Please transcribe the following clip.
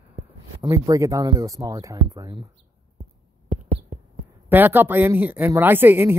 Let me break it down into a smaller time frame. Back up in here, and when I say in here,